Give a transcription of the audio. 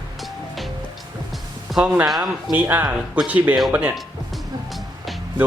ห้องน้ำมีอ่าง Gucci belt ปะเนี่ย